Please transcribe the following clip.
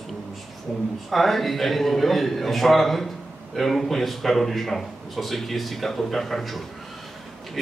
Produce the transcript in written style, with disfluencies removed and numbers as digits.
Os fundos. Ah, ele chora muito? Eu não conheço o cara original. Eu só sei que esse ator tem a cara de choro.